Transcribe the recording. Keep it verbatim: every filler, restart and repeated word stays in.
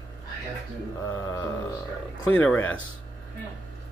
I have to uh, clean her ass.